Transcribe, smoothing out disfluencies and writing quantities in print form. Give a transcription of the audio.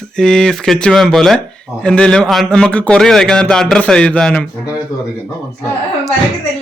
ഈ sketch pen പോലെ എന്തെങ്കിലും നമുക്ക് കൊറിയർ അയക്കാൻ നേരത്തെ അഡ്രസ് എഴുതാനും. എന്റെ കഴുത്ത് വരയ്ക്കണ്ട, മനസ്സിലായി. വരയ്ക്കുന്നില്ല.